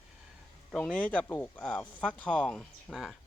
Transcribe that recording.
ตรงนี้จะปลูกฟักทองนะ